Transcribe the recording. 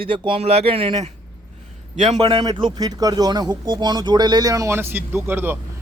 રીતે કોમ લાગે ને એને જેમ બને એમ એટલું ફિટ કરજો અને હુક્કું પાણું જોડે લઈ લેવાનું અને સીધું કરી દો.